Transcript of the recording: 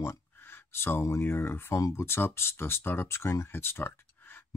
So when your phone boots up, the startup screen, hit start.